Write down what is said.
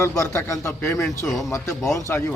ಬರ್ತಕ್ಕಂಥ ಪೇಮೆಂಟ್ಸು ಮತ್ತೆ ಬೌನ್ಸ್ ಆಗಿ.